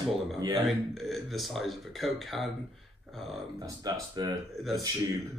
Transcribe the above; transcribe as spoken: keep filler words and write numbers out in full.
Small amount. Yeah. I mean, the size of a Coke can. Um, that's that's the, that's the tube.